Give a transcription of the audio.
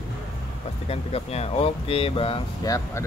Pastikan pickupnya. Oke bang, siap. Ada.